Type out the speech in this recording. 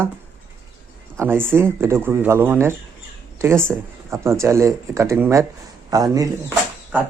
আনাইছি, এটা খুবই ভালো মানের, ঠিক আছে। আপনার চাইলে কাটিং ম্যাট আর নীল।